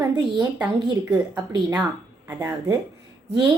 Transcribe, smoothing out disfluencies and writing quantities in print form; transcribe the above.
வந்து ஏன் தங்கியிருக்கு அப்படின்னா, அதாவது ஏன்